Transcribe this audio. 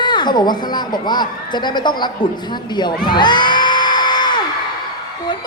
เขาบอกว่าข้างล่างบอกว่าจะได้ไม่ต้องรักบุญข้างเดียวครับ บุญ